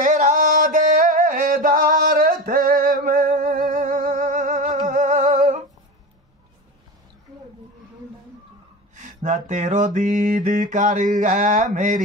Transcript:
तेरा दीदार थे मैं। तेरो दीद कर है मेरी।